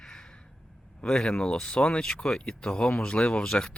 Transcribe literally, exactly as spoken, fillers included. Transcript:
Виглянуло сонечко, і того, можливо, вже.